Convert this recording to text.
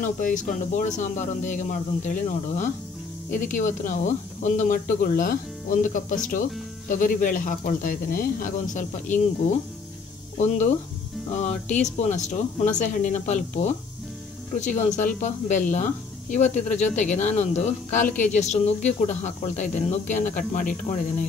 ಉಪಯೋಗಿಸ್ಕೊಂಡು ಬೋಳು ಸಾಂಬಾರು ಒಂದು ಹೇಗೆ ಮಾಡೋದು ಅಂತೇಳಿ ನೋಡುವ. ಇದಕ್ಕೆ ಇವತ್ತು ನಾವು ಒಂದು ಮಟ್ಟುಗುಳ್ಳ, 1 ಕಪ್ಪಷ್ಟು ತೊಗರಿಬೇಳೆ ಹಾಕ್ಕೊಳ್ತಾ ಇದ್ದೇನೆ. ಹಾಗೂ ಒಂದು ಸ್ವಲ್ಪ ಇಂಗು, 1 ಟೀ ಸ್ಪೂನಷ್ಟು ಹುಣಸೆ ಹಣ್ಣಿನ ಪಲ್ಪು, ರುಚಿಗೆ ಒಂದು ಸ್ವಲ್ಪ ಬೆಲ್ಲ. ಇವತ್ತಿದ್ರ ಜೊತೆಗೆ ನಾನೊಂದು 1/4 kg ನುಗ್ಗೆ ಕೂಡ ಹಾಕ್ಕೊಳ್ತಾ ಇದ್ದೇನೆ. ನುಗ್ಗೆಯನ್ನು ಕಟ್ ಮಾಡಿ ಇಟ್ಕೊಂಡಿದ್ದೇನೆ.